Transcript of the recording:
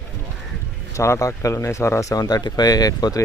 చాలా ట్రాక్టర్లు ఉన్నాయి. Swaraj 735, 843.